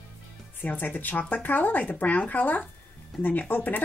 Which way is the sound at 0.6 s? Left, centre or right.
Left.